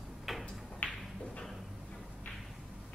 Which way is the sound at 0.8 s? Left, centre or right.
Left.